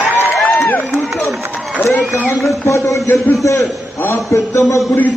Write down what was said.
మేము చూస్తాం. అరే కాంగ్రెస్ పార్టీ గెలిపిస్తే ఆ పెద్దమ్మ గుడికి.